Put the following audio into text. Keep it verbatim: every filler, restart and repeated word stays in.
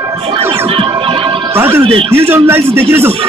バトルでフュージョンライズできるぞ。